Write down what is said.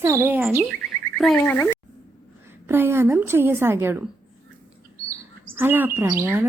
సరే అని ప్రయాణం చెయ్యసాగాడు. అలా ప్రయాణం.